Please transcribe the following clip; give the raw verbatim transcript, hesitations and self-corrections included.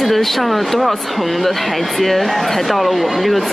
记得上了多少层的台阶才到了我们这个。